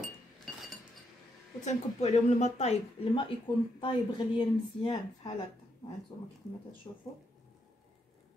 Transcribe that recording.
وتنكبوا عليهم الماء طايب، الماء يكون طايب غليان مزيان بحال هكا. هانتوما كيف ما تشوفوا.